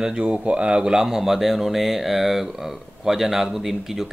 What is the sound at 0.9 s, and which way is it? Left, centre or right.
Speech, centre.